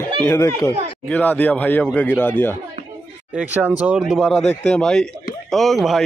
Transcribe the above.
ये देखो गिरा दिया भाई, अब का गिरा दिया। एक चांस और दोबारा देखते हैं भाई। ओ भाई।